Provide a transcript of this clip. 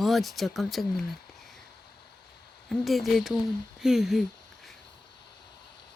아, 진짜 깜짝 놀랐네. 안 돼, 내 돈.